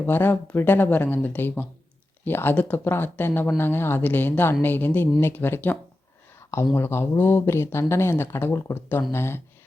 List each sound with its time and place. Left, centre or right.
0.0 s speech: left
6.7 s speech: left